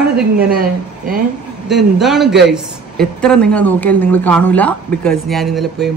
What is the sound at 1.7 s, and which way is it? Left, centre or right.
Speech, centre.